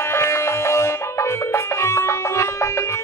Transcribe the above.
(no speech)